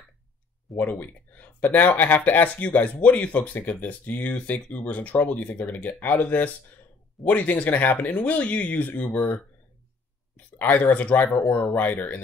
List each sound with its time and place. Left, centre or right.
0.7 s speech: left